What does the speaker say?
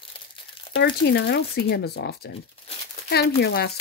13, I don't see him as often. Had him here last